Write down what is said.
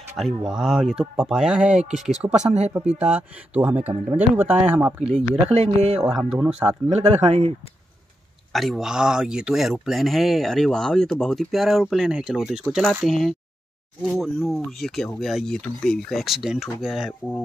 अरे वाह, ये तो पपाया है। किस किस को पसंद है पपीता? तो हमें कमेंट में जरूर बताएं, हम आपके लिए ये रख लेंगे और हम दोनों साथ में मिलकर खाएंगे। अरे वाह, ये तो एरोप्लेन है। अरे वाह, ये तो बहुत ही प्यारा एरोप्लेन है। चलो तो इसको चलाते हैं। ओ नो, ये क्या हो गया? ये तो बेबी का एक्सीडेंट हो गया है। ओ।